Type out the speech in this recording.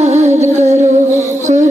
करो।